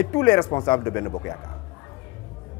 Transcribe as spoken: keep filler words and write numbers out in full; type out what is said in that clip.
Et tous les responsables de Benno Bokk Yaakaar.